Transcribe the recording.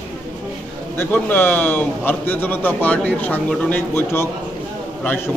দেখুন, ভারতীয় জনতা পার্টির সাংগঠনিক বৈঠক প্রায় সময়।